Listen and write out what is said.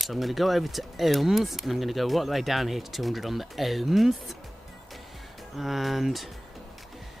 So I'm going to go over to ohms, and I'm going to go right the way down here to 200 on the ohms. And